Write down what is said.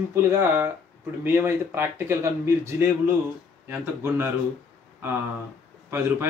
సింపుల్గా ఇప్పుడు మేమైతే ప్రాక్టికల్గా మీరు జిలేబులు ఎంత కొన్నారు? 10 రూపాయలు.